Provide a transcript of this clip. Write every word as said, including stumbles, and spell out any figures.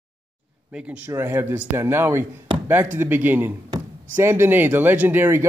Making sure I have this done. Now we back to the beginning. Sam Dehne, the legendary